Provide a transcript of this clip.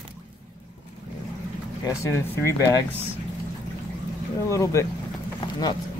Okay, I see the three bags. They're a little bit not.